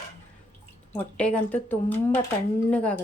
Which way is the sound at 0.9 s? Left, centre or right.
Centre.